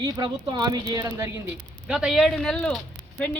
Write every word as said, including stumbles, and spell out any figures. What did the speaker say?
ఈ ప్రభుత్వం హామీ చేయడం జరిగింది. గత ఏడు నెలలు పెండింగ్.